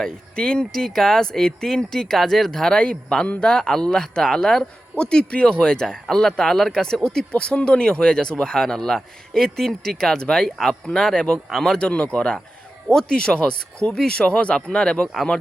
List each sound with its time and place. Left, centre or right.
0.0 s speech: centre